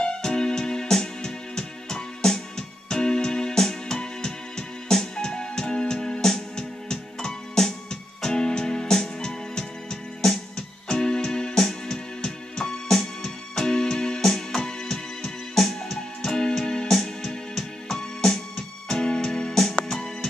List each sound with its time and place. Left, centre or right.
0.0 s music: centre
10.9 s keyboard: centre
18.9 s music: centre